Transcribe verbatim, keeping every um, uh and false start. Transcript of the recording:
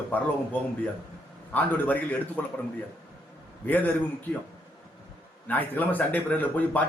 பரலோகம் போக முடியாது. ஆண்டோட வரிகள் எடுத்துக்கொள்ளப்பட முடியாது. வேத அறிவு முக்கியம். ஞாயிற்றுக்கிழமை சண்டே பிரேயர்ல போய் பாட்டு.